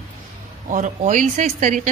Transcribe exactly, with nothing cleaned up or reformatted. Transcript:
और ऑयल से इस तरीके।